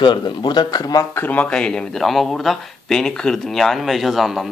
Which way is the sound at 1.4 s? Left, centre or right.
Centre.